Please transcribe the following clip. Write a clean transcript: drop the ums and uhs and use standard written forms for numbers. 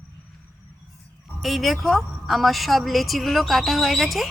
এই দেখো আমার সব লেচিগুলো কাটা হয়ে গেছে।